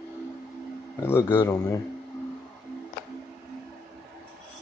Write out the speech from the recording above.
They look good on there.